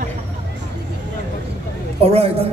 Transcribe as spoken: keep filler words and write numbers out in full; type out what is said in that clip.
Alright.